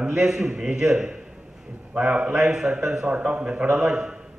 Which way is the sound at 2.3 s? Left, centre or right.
Centre.